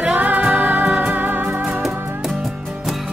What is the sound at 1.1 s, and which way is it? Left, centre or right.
Music, right.